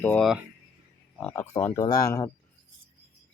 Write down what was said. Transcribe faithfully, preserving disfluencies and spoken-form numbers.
ตัว อักษรตัวล่างนะครับ